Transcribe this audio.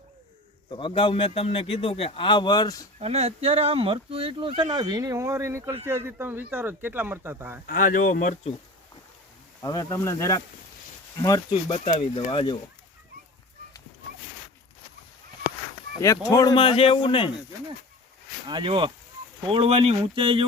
તો અગાઉ મેં તમને કીધું કે આ વર્ષ અને અત્યારે આ મરચું એટલું છે ને, આ વીણી હોવારી નીકળશે હજી તમે વિચારો કેટલા મરચા થાય. આ જુઓ મરચું. હવે તમને જરાક મરચું બતાવી દઉં. આ જુઓ, એક છોડમાં છે એવું નહીં. આ જુઓ છોડવાની ઊંચાઈ.